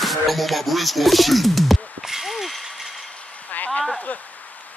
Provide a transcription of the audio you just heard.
I'm on my Brick Squad shit. Maar hij komt terug.